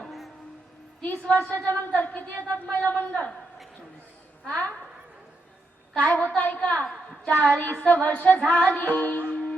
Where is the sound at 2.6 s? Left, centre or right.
Left.